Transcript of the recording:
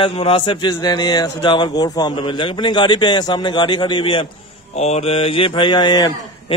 मुनासिब चीज लेनी है, सजावल गोट फार्म पे मिल जाएगी। अपनी गाड़ी पे आए हैं, सामने गाड़ी खड़ी हुई है और ये भाई आए हैं।